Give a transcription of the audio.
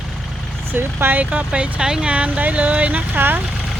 ซื้อไปก็ไปใช้งานได้เลยนะคะ